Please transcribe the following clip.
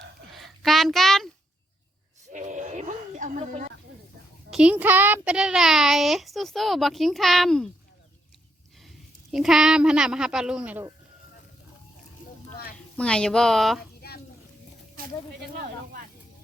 การ คิงคำเป็นอะไร สู้ๆบอกคิงคำ คิงคำหันหน้ามาหาปลาลุงหน่อยลูก เมื่อยอยู่บ่